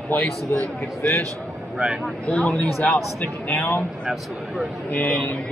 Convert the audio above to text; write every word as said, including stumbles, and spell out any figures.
Place so that you can fish. Right. Pull one of these out, stick it down. Absolutely. And